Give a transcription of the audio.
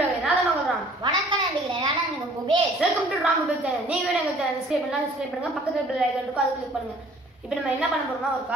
நான் தான் உங்கள் ராம். வணக்கம் நண்பர்களே, நான் உங்கள் குபேஷ். Welcome to Ram Kubesh channel. நீங்க வேணும் எங்க சேனல் சப்ஸ்கிரைப் பண்ணலாம், சப்ஸ்கிரைப் பண்ணுங்க. பக்கத்துல பெல் ஐகான் இருக்கும், அது கிளிக் பண்ணுங்க. இப்போ நம்ம என்ன பண்ண போறோம்னா, ஒரு